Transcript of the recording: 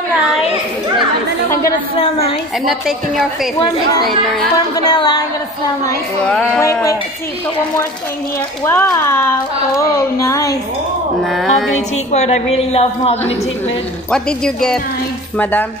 Nice. I'm gonna smell nice. I'm not taking your face, Warm Mrs. Taylor. Warm vanilla. I'm gonna smell nice. Wow. Wait, wait. See, I've got one more thing here. Wow. Oh, nice. Nice. Mahogany teak wood. I really love mahogany teak wood. What did you get, madam?